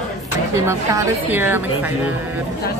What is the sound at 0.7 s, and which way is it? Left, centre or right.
A woman's voice, centre.